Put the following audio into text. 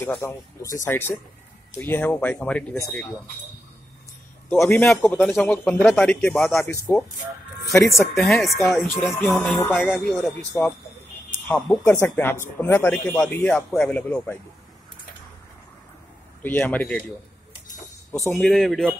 दिखाता हूँ दूसरी साइड से। तो ये है वो बाइक हमारी TVS Radeon. तो अभी मैं आपको बताना चाहूँगा 15 तारीख के बाद आप इसको ख़रीद सकते हैं, इसका इंश्योरेंस भी नहीं हो पाएगा अभी, और अभी इसको आप बुक कर सकते हैं। आप इसको 15 तारीख के बाद ही ये आपको अवेलेबल हो पाएगी। तो ये हमारी रेडियॉन। दोस्तों उम्मीद है ये वीडियो।